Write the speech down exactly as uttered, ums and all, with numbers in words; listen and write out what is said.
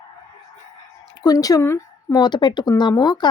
కొంచెం మూత పెట్టుకుందాము.